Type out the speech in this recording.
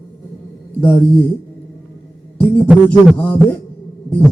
দাঁড়িয়ে তিনি ব্রজভাবে।